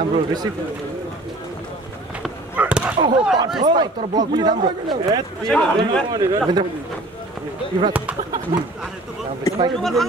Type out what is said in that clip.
राम्रो रिसिभ। ओहो, powerful spike, तर ब्लक पनि राम्रो। रविन्द्र, युवराज, राम्रो स्पाइक।